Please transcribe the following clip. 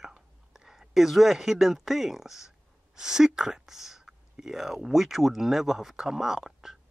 Is where hidden things, secrets, which would never have come out.